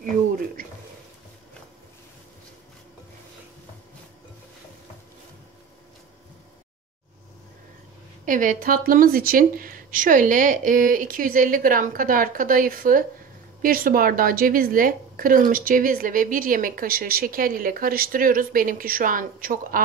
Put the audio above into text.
yoğuruyorum. Evet, tatlımız için şöyle 250 gram kadar kadayıfı bir su bardağı cevizle, kırılmış cevizle ve bir yemek kaşığı şeker ile karıştırıyoruz. Benimki şu an çok